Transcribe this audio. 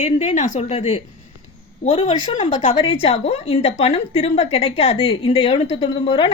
சேர்ந்தே நான் சொல்கிறது, ஒரு வருஷம் நம்ம கவரேஜ் ஆகும், இந்த பணம் திரும்ப கிடைக்காது. இந்த 799 ரூபா.